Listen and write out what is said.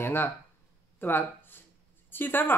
年呢，对吧？其实，在网。